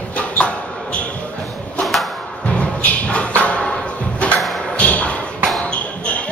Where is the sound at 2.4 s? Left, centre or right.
Left.